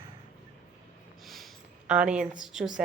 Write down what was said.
Onions చూసారు.